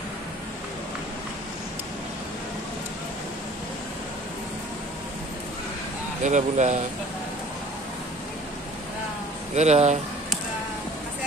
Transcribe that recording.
Dadah, Bunda. Dadah.